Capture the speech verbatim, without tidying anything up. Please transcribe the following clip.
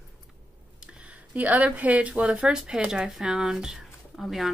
The other page, well, the first page I found, I'll be honest,